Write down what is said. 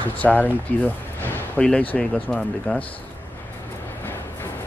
चारैतिर फैलाइसकेका छौँ हामीले घाँस।